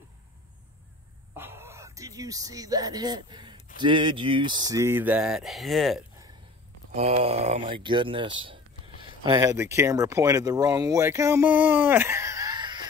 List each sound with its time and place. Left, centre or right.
1.3 s a sound: centre
3.7 s speech: centre
7.0 s speech: right